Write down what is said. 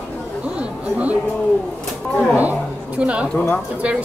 Tuna. Tuna. It's very